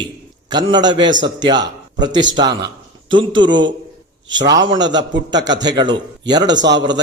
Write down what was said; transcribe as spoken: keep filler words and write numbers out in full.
ಕನ್ನಡವೇ ಸತ್ಯ ಪ್ರತಿಷ್ಠಾನ, ತುಂತುರು ಶ್ರಾವಣದ ಪುಟ್ಟ ಕಥೆಗಳು ಎರಡು ಸಾವಿರದ.